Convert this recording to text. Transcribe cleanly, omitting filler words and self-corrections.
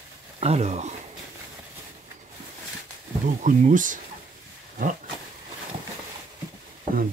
Alors, beaucoup de mousse. Ah. Un